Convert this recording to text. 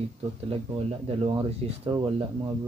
Dito talaga wala. Dalawang resistor wala mga bro.